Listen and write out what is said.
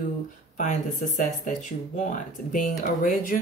find the success that you want. Being original.